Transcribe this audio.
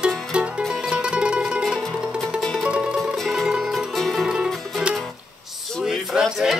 Sui fratelli.